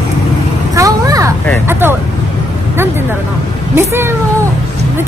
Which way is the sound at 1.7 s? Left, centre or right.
Centre.